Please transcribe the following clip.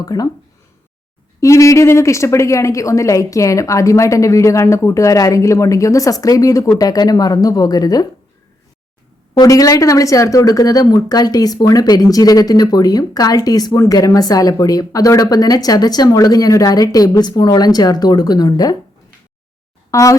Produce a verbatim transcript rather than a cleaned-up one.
നോക്കണം. ഈ വീഡിയോ നിങ്ങൾക്ക് ഇഷ്ടപ്പെടുകയാണെങ്കിൽ ഒന്ന് ലൈക്ക് ചെയ്യാനും ആദ്യമായിട്ട് എന്റെ വീഡിയോ കാണുന്ന കൂട്ടുകാർ ആരെങ്കിലും ഉണ്ടെങ്കിൽ ഒന്ന് സബ്സ്ക്രൈബ് ചെയ്ത് കൂട്ടാക്കാനും മറന്നു പോകരുത്. പൊടികളായിട്ട് നമ്മൾ ചേർത്ത് കൊടുക്കുന്നത് മുക്കാൽ ടീസ്പൂണ് പെരിഞ്ചീരകത്തിന്റെ പൊടിയും കാൽ ടീസ്പൂൺ ഗരം മസാല പൊടിയും അതോടൊപ്പം തന്നെ ചതച്ച മുളക് ഞാൻ ഒരു അര ടേബിൾ സ്പൂണോളം ചേർത്ത് കൊടുക്കുന്നുണ്ട്. ആവശ്യം.